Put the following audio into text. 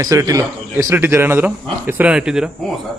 ಹೆಸರಿಟ್ಟಿಲ್ಲ. ಹೆಸರಿಟ್ಟಿದ್ದೀರಾ ಏನಾದರೂ? ಹೆಸರೇನು ಇಟ್ಟಿದ್ದೀರಾ? ಹ್ಞೂ ಸರ್.